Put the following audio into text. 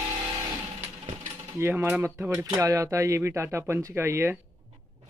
ये हमारा मत्था बर्फी आ जाता है, ये भी टाटा पंच का ही है।